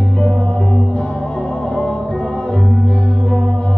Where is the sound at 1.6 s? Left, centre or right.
Left.